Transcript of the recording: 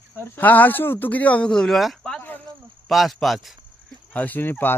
हा हर्षू, तू किती वाफे खुदवली बाळा? पाच, पाच. हर्षूनी पाच.